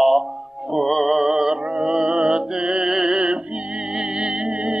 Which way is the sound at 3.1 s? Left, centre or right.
Right.